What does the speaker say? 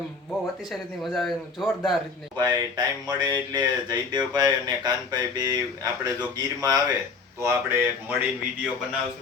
બહુ અતિશય રીતની મજા આવે, જોરદાર રીતની. ભાઈ, ટાઈમ મળે એટલે જયદેવભાઈ અને કાનભાઈ બે આપણે જો ગીરમાં આવે તો આપણે મળીને વિડીયો બનાવશું.